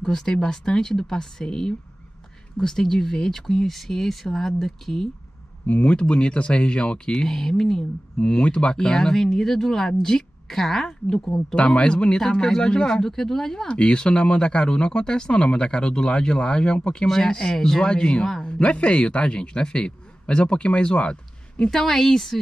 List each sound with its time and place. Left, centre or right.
0.0 s speech: centre
5.7 s a man's voice: left; by 22.4 s centre